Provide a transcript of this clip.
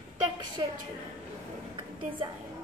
ટેક્સచర్ છે, ડિઝાઇન.